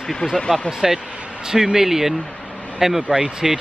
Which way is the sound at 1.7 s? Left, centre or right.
Centre.